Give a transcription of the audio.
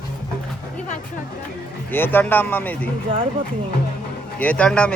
ఏ తండా అమ్మ మీది? ఏ తండా?